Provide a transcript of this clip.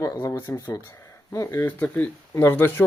За 800. Ну і ось такий наждачок.